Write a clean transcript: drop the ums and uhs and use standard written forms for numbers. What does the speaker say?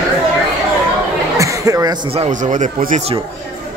Evo, ja sam zauzeo ovde poziciju.